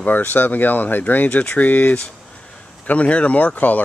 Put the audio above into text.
Our 7-gallon hydrangea trees. Coming here to more color.